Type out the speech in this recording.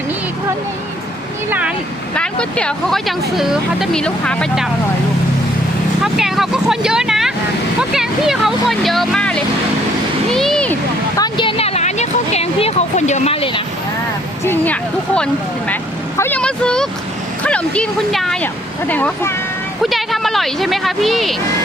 นี่เขานี่ร้านก๋วยเตี๋ยวเขาก็ยังซื้อเขาจะมีลูกค้าประจำ ข้าวแกงเขาก็คนเยอะนะข้าวแกงพี่เขาคนเยอะมากเลย นี่ตอนเย็นน่ะร้านเนี้ยข้าวแกงพี่เขาคนเยอะมากเลยนะ จริงอ่ะทุกคนเห็นไหมเขายังมาซื้อขนมจีนคุณยายอ่ะแสดงว่าคุณยายทำอร่อยใช่ไหมคะพี่